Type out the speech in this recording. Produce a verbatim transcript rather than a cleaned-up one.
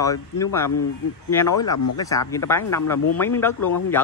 Rồi nếu mà nghe nói là một cái sạp gì ta bán năm là mua mấy miếng đất luôn không vợ?